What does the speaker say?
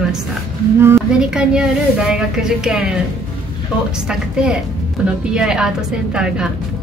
ました。アメリカにある大学受験をしたくて、この PI アートセンターが。